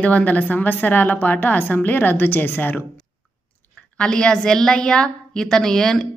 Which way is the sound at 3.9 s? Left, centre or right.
Centre.